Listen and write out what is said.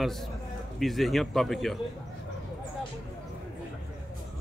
Bizehniya tabik ya.